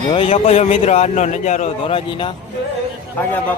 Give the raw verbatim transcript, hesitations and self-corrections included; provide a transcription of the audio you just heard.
જોઈ શકો છો મિત્રો આજનો નજારો ધોરાજીના ખાજા બાપા.